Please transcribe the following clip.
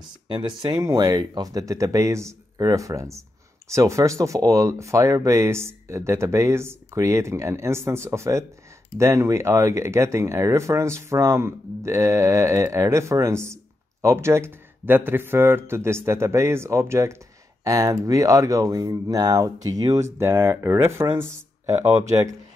In the same way of the database reference. So first of all, Firebase database, creating an instance of it. Then we are getting a reference from a reference object that refer to this database object. And we are going now to use the reference object.